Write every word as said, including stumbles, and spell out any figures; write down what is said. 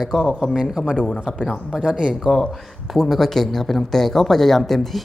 ก็คอมเมนต์เข้ามาดูนะครับพี่น้องบ่าวยอดเองก็พูดไม่ค่อยเก่งนะครับพี่น้องแต่ก็พยายามเต็มที่